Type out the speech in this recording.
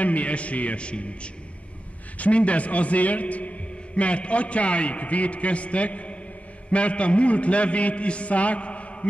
Semmi esélye sincs. És mindez azért, mert atyáik vétkeztek, mert a múlt levét isszák,